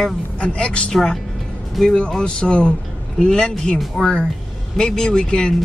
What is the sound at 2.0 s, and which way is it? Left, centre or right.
Speech, centre.